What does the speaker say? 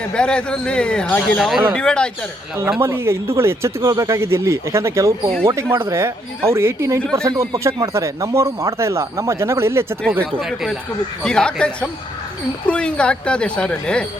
ಬೇರೆ ಇದರಲ್ಲಿ ಹಾಗಿಲ್ಲ, ಅವರು ಡಿವೈಡ್ ಆಯ್ತಾರೆ. ನಮ್ಮಲ್ಲಿ ಈಗ ಹಿಂದೂಗಳು ಎಚ್ಚೆತ್ತುಕೊಳ್ಬೇಕಾಗಿದ್ದು ಎಲ್ಲಿ? ಯಾಕಂದ್ರೆ ಕೆಲವರು ವೋಟಿಂಗ್ ಮಾಡಿದ್ರೆ ಅವ್ರು 80-90% ಒಂದು ಪಕ್ಷಕ್ಕೆ ಮಾಡ್ತಾರೆ, ನಮ್ಮವರು ಮಾಡ್ತಾ ಇಲ್ಲ. ನಮ್ಮ ಜನಗಳು ಎಲ್ಲಿ ಎಚ್ಚೆತ್ಕೋಬೇಕು? ಈಗ ಆಗ್ತಾ ಇದೆ, ಸಮ್ ಇಂಪ್ರೂವಿಂಗ್ ಆಗ್ತಾ ಇದೆ ಸರ್ ಅಲ್ಲಿ.